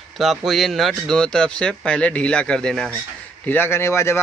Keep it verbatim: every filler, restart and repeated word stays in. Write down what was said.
तो आपको ये नट दोनों तरफ से पहले ढीला कर देना है। ढीला करने के बाद जब।